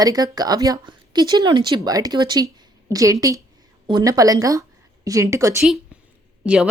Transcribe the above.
సరిగా కావ్య కిచెన్లో నుంచి బయటికి వచ్చి, ఏంటి ఉన్న పలంగా ఇంటికొచ్చి ఎవరు?